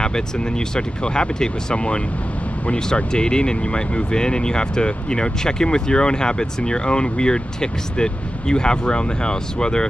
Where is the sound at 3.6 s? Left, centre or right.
Left.